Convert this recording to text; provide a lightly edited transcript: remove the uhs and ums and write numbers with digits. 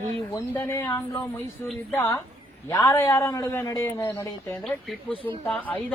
ಈ ಒಂದನೇ ಆಂಗ್ಲೋ ಮೈಸೂರು ಯುದ್ಧ ಯಾರ ಯಾರ ನಡುವೆ ನಡೆಯುತ್ತೆ ಅಂದ್ರೆ ಟಿಪ್ಪು ಸುಲ್ತಾನ್.